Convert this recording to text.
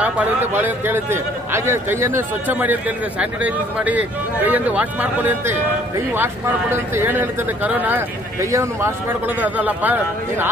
ಬಾಳಿ ಬಾಳಿ ಅಂತ ಹೇಳುತ್ತೆ. ಹಾಗೆ ಕೈಯನ್ನು ಸ್ವಚ್ಛ ಮಾಡಿ ಅಂತ ಹೇಳಿದ್ರೆ ಸ್ಯಾನಿಟೈಸ್ ಮಾಡಿ ಕೈಯನ್ನು ವಾಶ್ ಮಾಡ್ಕೊಳ್ಳಿ ಅಂತೆ. ಕೈ ವಾಶ್ ಮಾಡ್ಕೊಳ್ಳಿ ಅಂತ ಏನು ಹೇಳ್ತದೆ ಕರೋನಾ? ಕೈಯನ್ನು ವಾಶ್ ಮಾಡ್ಕೊಳ್ಳೋದು ಅದಲ್ಲಪ್ಪ, ನೀನು.